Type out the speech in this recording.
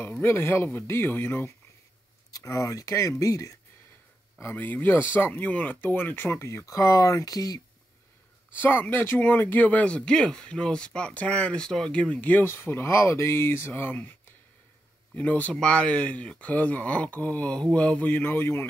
A really hell of a deal, you know. You can't beat it. I mean, if you have something you want to throw in the trunk of your car and keep, something that you want to give as a gift, you know, it's about time to start giving gifts for the holidays. You know, somebody, your cousin, uncle, or whoever, you know, you want